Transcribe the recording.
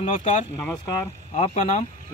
नमस्कार। नमस्कार। आपका नाम?